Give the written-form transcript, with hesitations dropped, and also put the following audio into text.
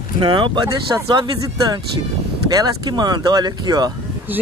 Não, pode deixar, só a visitante. Elas que mandam, olha aqui, ó.